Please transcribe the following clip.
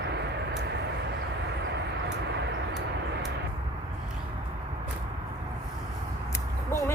บุ้ง